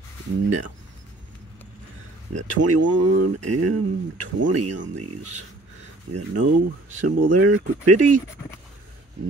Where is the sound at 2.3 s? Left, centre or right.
Right.